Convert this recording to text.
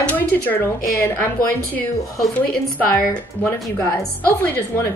I'm going to journal and I'm going to hopefully inspire one of you guys. Hopefully just one of